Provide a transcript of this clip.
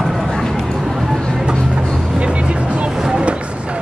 If you didn't know before, this is